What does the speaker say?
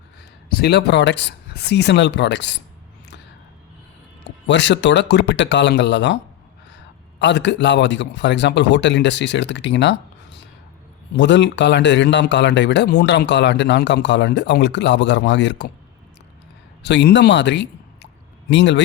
சில products seasonal products, வருஷத்தோட குறிப்பிட்ட காலங்களில் தான் அதுக்கு லாபம் அதிகம். For example hotel industries எடுத்துக்கிட்டிங்கன்னா முதல் காலாண்டு இரண்டாம் காலாண்டை விட மூன்றாம் காலாண்டு நான்காம் காலாண்டு அவங்களுக்கு லாபகரமாக இருக்கும். ஸோ இந்த மாதிரி நீங்கள்.